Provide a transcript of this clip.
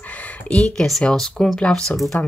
y que se os cumpla absolutamente.